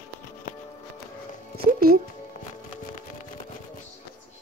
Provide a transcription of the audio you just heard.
Sibi.